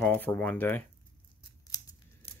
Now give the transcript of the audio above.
Hall for one day.